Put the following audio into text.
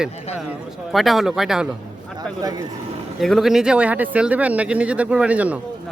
কয়টা হলো? কয়টা হলো? এগুলোকে নিজে ওই হাটে সেল দেবেন নাকি নিজেদের কোরবানির জন্য?